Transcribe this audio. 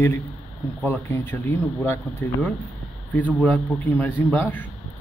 Ele com cola quente ali no buraco anterior, fiz o buraco um pouquinho mais embaixo.